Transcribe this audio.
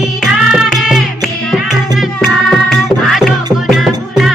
है मेरा संसार, वादों को ना भुला।